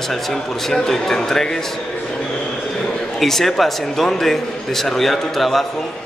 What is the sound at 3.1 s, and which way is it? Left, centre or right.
A man's voice, centre.